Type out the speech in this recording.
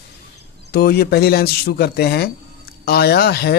तो ये पहली लाइन से शुरू करते हैं। आया है।